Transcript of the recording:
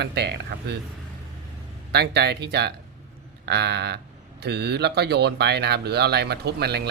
มันแตกนะครับ คือ ตั้งใจที่จะ ถือแล้วก็โยนไปนะครับ หรืออะไรมาทุบมันแ